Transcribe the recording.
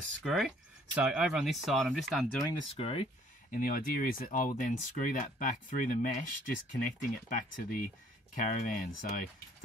Screw. So over on this side, I'm just undoing the screw, and the idea is that I will then screw that back through the mesh, just connecting it back to the caravan. So